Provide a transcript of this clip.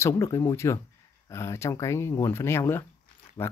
Sống được cái môi trường trong cái nguồn phân heo nữa. Và.